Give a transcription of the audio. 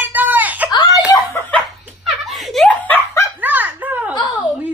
Do it. Oh, yeah. Yeah. No. Oh.